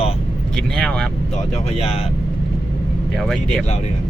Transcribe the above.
กินแห้วครับ ต่อเจ้าพระยา เดี๋ยวไว้ ที่เด็ดเราเนี่ย